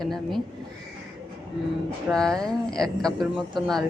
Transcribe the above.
এখানে আমি প্রায় 1 কাপের মতো।